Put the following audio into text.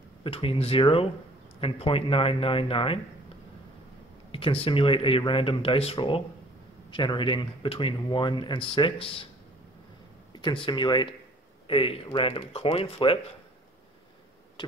between 0 and 0.999. It can simulate a random dice roll, generating between 1 and 6. It can simulate a random coin flip to